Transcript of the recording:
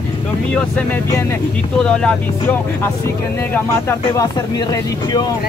Lo mío se me viene y toda la visión. Así que nega, matarte va a ser mi religión.